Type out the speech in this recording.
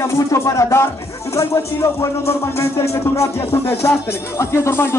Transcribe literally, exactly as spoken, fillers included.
Mucho para darme. Yo traigo estilo bueno normalmente, el que tu rap ya es un desastre. Así es normal, yo.